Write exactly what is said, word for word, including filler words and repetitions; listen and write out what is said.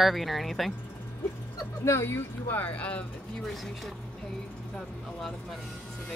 Starving or anything. No, you, you are. Uh, viewers, you should pay them a lot of money so they